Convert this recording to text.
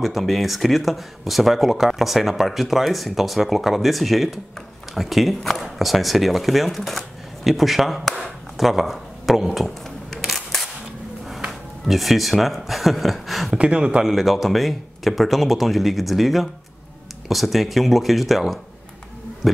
E também a escrita, você vai colocar para sair na parte de trás, então você vai colocar ela desse jeito, aqui, é só inserir ela aqui dentro e puxar, travar. Pronto. Difícil, né? Aqui tem um detalhe legal também, que apertando o botão de liga e desliga, você tem aqui um bloqueio de tela.